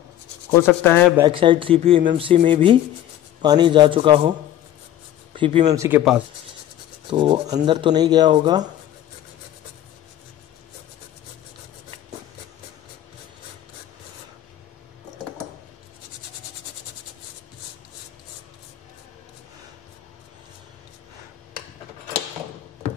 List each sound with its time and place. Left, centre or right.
0.5 s rub: centre
1.1 s speech: centre
5.3 s speech: centre
7.1 s speech: centre